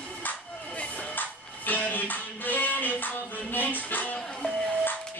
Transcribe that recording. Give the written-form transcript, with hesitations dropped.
Better get ready for the next step.